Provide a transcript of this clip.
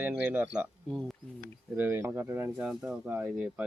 15,000 అట్లా, 20,000 కట్టడానికి అంతా ఒక 5.